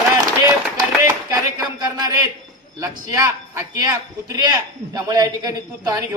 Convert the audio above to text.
Tape correct कार्यक्रम करणार आहेत. लक्ष्या, हाक्या, कुत्र्या. त्यामुळे या ठिकाणी तू ताण घेऊ.